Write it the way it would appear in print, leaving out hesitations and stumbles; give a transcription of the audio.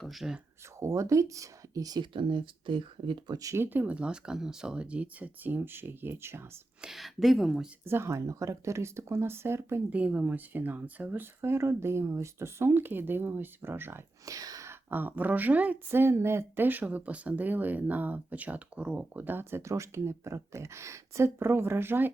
Вже сходить, і всі, хто не встиг відпочити, будь ласка, насолодіться цим, ще є час. Дивимось загальну характеристику на серпень, дивимось фінансову сферу, дивимось стосунки і дивимось врожай. Врожай – це не те, що ви посадили на початку року, да? Це трошки не про те. Це про врожай.